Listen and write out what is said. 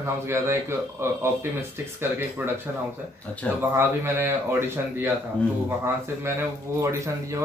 House गया था, एक ऑप्टिमिस्टिक्स करके एक प्रोडक्शन हाउस है। अच्छा। तो वहाँ भी मैंने ऑडिशन दिया था। तो वहाँ से मैंने वो ऑडिशन दिया।